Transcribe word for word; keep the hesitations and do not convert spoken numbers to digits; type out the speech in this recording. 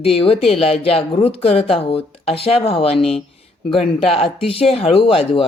देवतेला जागृत करत आहोत अशा भावाने घंटा अतिशय हळू वाजवावी.